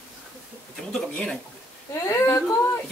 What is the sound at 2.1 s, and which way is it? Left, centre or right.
Speech, left.